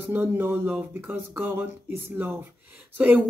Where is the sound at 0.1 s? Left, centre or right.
Right.